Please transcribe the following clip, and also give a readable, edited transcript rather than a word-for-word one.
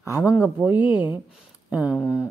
அவங்க போய்.